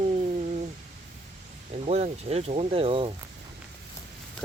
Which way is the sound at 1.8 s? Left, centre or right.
Right.